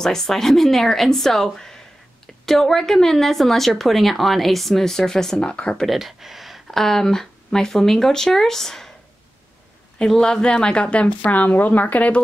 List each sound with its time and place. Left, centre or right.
0.0 s a woman's voice: centre
5.9 s speech: centre
10.0 s a woman's voice: centre